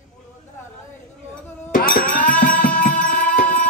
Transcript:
365 రోజులు.